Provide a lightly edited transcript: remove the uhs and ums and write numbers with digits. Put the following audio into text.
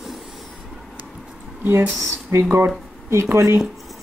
Yes, we got E. coli.